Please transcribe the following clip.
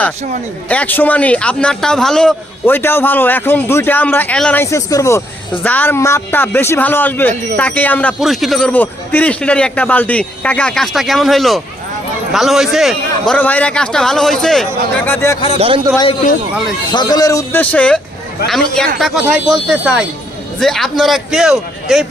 এক সমানই, আপনারটাও ভালো, ওইটাও ভালো। এখন দুইটা আমরা অ্যানালাইসিস করব, যার মাপটা বেশি ভালো আসবে তাকেই আমরা পুরস্কৃত করব 30 লিটারই একটা বালতি। কাকা, কাজটা কেমন হইলো? ভালো হয়েছে? বড় ভাইরা, কাজটা ভালো হয়েছে? ধরেন তো ভাই একটু। সকলের উদ্দেশ্যে আমি একটা কথাই বলতে চাই যে আপনারা কেউ এই